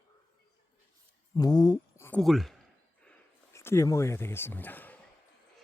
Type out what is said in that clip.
무국을 끓여 먹어야 되겠습니다.